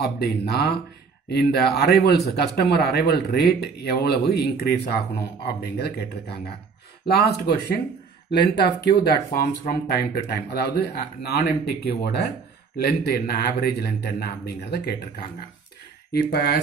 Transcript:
அப்படின்னா இந்த arrivals, customer arrival rate எவ்வளவு இன்க்ரீஸ் ஆகணும் அப்படிங்கிறத கேட்டிருக்காங்க. Last question, length of queue that forms from time to time, அதாவது நான் எம்டி கியூவோட லென்த் என்ன, ஆவரேஜ் லென்த் என்ன அப்படிங்கிறத கேட்டிருக்காங்க. இப்போ